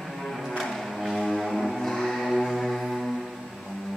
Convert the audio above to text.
(no speech)